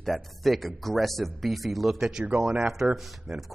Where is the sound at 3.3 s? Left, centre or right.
Centre.